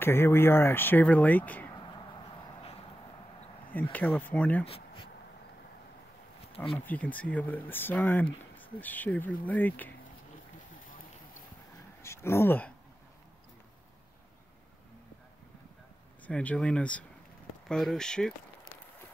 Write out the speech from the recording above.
Okay, here we are at Shaver Lake in California. I don't know if you can see over there the sign. It says Shaver Lake. Lola. It's Angelina's photo shoot.